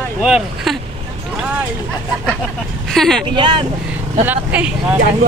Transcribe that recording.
War. Yan. Laki.